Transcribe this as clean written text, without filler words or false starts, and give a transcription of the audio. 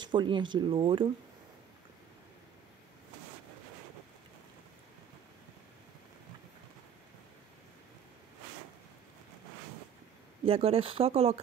Folhinhas de louro. E agora é só colocar.